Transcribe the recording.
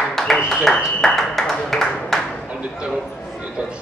6-7. Onnittelut, kiitos.